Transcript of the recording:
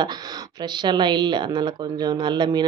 ஃப்ரெஷ்ஷெல்லாம் இல்லை. அதனால் கொஞ்சம் நல்ல மீனாக.